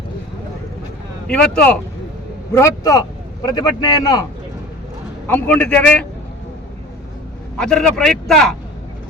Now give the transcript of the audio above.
ಇವತ್ತು ಬೃಹತ್ ಪ್ರತಿಭಟನೆಯನ್ನು ಹಮ್ಮಿಕೊಂಡಿದ್ದೇವೆ. ಅದರ ಪ್ರಯುಕ್ತ.